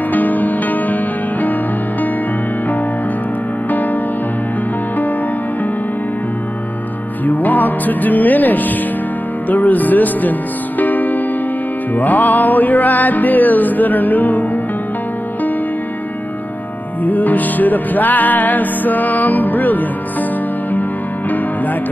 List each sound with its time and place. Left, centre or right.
0.1 s music: left
7.2 s music: left
17.0 s music: left